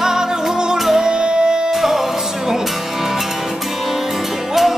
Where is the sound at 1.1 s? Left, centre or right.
Right.